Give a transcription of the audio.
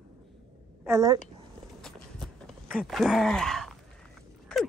Alert. Good girl. Good.